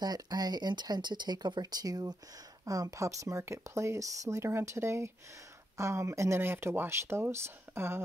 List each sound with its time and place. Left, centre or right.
0.0 s speech: right